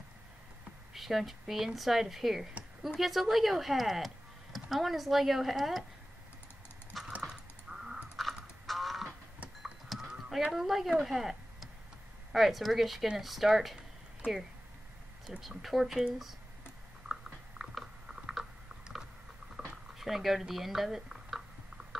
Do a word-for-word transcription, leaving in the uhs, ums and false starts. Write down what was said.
She's going to be inside of here. Ooh, he has a Lego hat! I want his Lego hat. I got a Lego hat. Alright, so we're just gonna start here. Set up some torches. Just gonna go to the end of it.